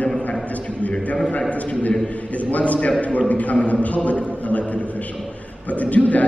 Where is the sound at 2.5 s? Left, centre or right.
Left.